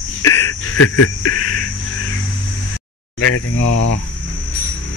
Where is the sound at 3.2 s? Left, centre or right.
Left.